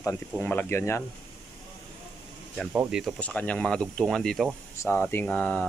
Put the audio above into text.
Importante pong malagyan yan. Yan po, dito po sa kanyang mga dugtungan dito sa ating